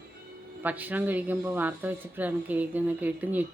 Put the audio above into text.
ഭക്ഷണം കഴിക്കുമ്പോൾ വാർത്ത വെച്ചപ്പോഴാണ് കേൾക്കുന്നത്. കേട്ട്.